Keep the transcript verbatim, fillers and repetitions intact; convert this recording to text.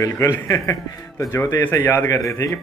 बिल्कुल। तो ज्योति ऐसा याद कर रही थी कि।